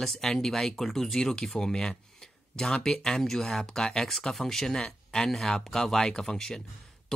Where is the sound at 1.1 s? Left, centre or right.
Left.